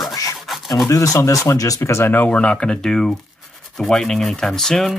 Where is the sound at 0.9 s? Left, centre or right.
Left.